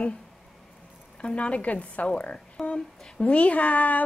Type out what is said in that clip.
I'm not a good sewer. We have